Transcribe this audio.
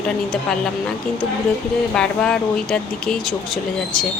নিতে পারলাম না, কিন্তু ঘুরে ফিরে বারবার ওইটার দিকেই চোখ চলে যাচ্ছে।